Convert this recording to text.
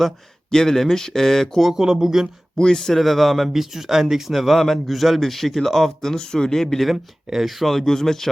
Gerilemiş. Coca-Cola bugün bu hisselere rağmen, BIST 100 endeksine rağmen güzel bir şekilde arttığını söyleyebilirim. Şu anda gözüme